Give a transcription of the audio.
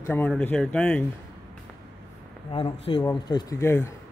Come under this here thing. I don't see where I'm supposed to go.